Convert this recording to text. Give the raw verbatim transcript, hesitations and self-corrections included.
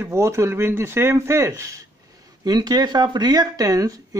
Both will be in the same phase. In case of reactance,